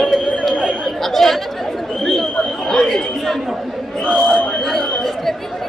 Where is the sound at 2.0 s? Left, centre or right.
Centre.